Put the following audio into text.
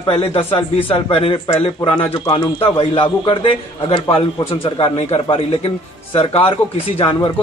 पहले, 10 साल 20 साल पहले पुराना जो कानून था वही लागू कर दे, अगर पालन पोषण सरकार नहीं कर पा रही। लेकिन सरकार को किसी जानवर को।